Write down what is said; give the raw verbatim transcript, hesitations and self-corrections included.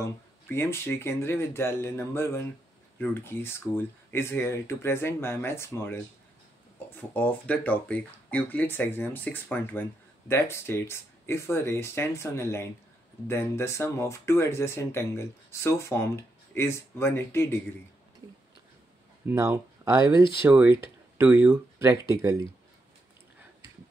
P M Shri Kendriya Vidyalaya number one Roorkee School is here to present my maths model of, of the topic Euclid's Axiom six point one that states if a ray stands on a line, then the sum of two adjacent angles so formed is one hundred eighty degree. Now I will show it to you practically.